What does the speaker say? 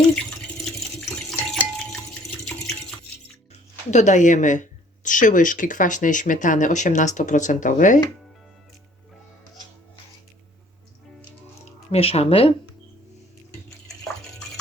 Dodajemy 3 łyżki kwaśnej śmietany 18%. Mieszamy.